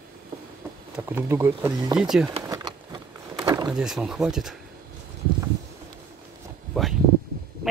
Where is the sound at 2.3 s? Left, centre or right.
Centre.